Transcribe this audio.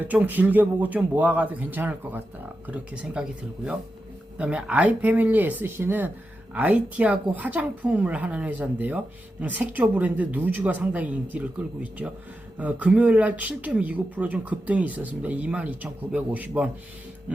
좀 길게 보고 좀 모아가도 괜찮을 것 같다. 그렇게 생각이 들고요. 그 다음에 아이패밀리 SC는 IT하고 화장품을 하는 회사인데요. 색조 브랜드 누즈가 상당히 인기를 끌고 있죠. 금요일날 7.29% 좀 급등이 있었습니다. 22,950원.